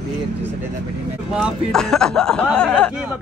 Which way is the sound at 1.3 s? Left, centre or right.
Centre.